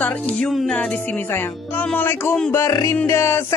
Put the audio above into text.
Yumna di sini sayang. Assalamualaikum Barinda.